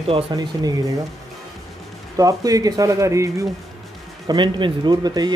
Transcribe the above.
तो आसानी से नहीं गिरेगा। तो आपको ये कैसा लगा रिव्यू कमेंट में ज़रूर बताइए।